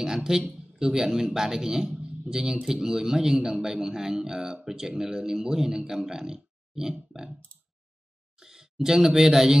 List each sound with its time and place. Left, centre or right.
0.0 s a sound: centre
0.6 s a man's voice: centre
8.4 s speech: centre